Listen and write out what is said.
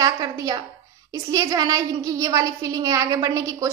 कर दिया, इसलिए जो है ना इनकी ये वाली फीलिंग है, आगे बढ़ने की कोशिश।